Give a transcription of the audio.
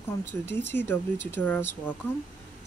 Welcome to DTW Tutorials. Welcome.